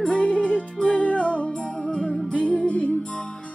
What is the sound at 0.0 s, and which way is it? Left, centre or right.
Music, left.